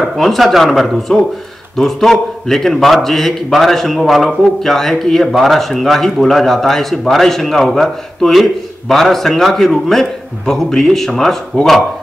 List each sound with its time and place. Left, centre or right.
0.0 s a man's voice: centre